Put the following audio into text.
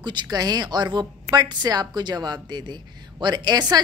कुछ कहें और वो पट से आपको जवाब दे दे, और ऐसा।